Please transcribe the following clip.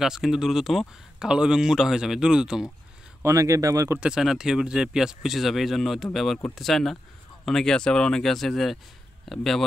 গাছ কিন্তু দ্রুততম কালো এবং মোটা হয়ে যাবে দ্রুততম। অনেকে ব্যবহার করতে চায় না থিওভিট, যে পেঁয়াজ পচে যাবে এই জন্য হয়তো ব্যবহার করতে চায় না। অনেকে আছে, আবার অনেকে আছে যে ব্যবহার।